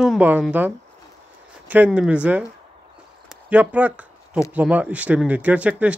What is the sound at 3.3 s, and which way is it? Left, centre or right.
Zipper, centre.